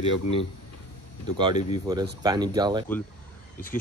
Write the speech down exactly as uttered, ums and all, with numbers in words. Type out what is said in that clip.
ये अपनी Ducati V four S Panigale कुल इसकी।